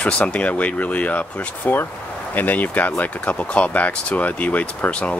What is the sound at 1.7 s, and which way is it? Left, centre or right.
Speech, left.